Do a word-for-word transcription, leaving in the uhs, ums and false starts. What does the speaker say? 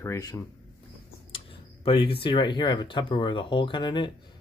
Decoration. But you can see right here I have a Tupperware with a hole cut in it.